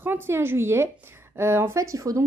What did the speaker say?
31 juillet. En fait, il faut donc